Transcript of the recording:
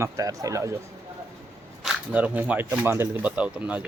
તૈયાર થયેલા. જો અંદર હું આઈટમ બાંધેલી બતાવું તમને.